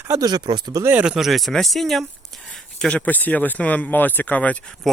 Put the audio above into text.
А дуже просто. Будлея розмножується насінням, яке вже посіялось, ну, воно мало цікавить.